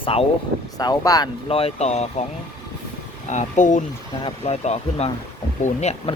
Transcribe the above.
เสาบ้านรอยต่อของ ปูนนะครับ รอยต่อขึ้นมาของปูนเนี่ยมัน